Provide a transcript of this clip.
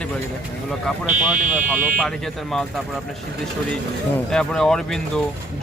দেখেন এগুলো কাপড়ের কোয়ালিটি ভালো, পারিজাতের মাল, তারপর আপনার সিদ্ধেশ্বরী, তারপরে অরবিন্দ।